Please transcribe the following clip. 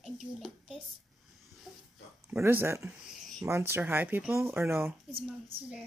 I do like this. What is it? Monster High people or no? It's Monster.